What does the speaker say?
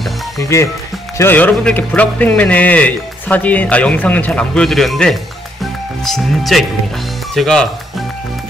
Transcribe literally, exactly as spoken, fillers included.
이게 제가 여러분들께 브라코 팩맨의 사진, 아, 영상은 잘 안 보여드렸는데 진짜 이쁩니다. 제가.